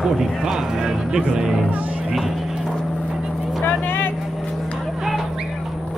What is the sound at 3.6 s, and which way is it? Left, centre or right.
Vehicle, left.